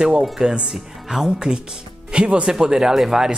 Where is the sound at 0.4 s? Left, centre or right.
Right.